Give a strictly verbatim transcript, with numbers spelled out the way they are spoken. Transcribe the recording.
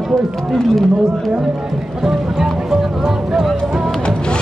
Place in the north end.